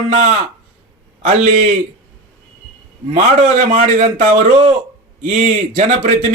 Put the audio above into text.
ಅಲ್ಲಿ ಮಾಡಿದಂಥವರು ಈ ಜನಪ್ರತಿನಿಧಿ.